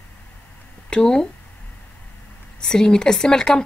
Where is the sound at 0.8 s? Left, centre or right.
Left.